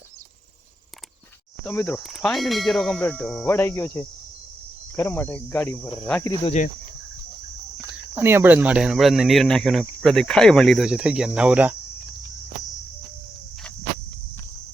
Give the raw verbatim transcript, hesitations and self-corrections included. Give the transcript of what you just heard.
તો મિત્રો, finally ચેરો complete વઢાઈ ગયો છે. ઘર માટે ગાડી પર રાખી દીધો છે અને આ બળદ માટે બળદને નીર નાખ્યો ને બળદે ખાઈ પણ લીધો છે. થઈ ગયા નવરા.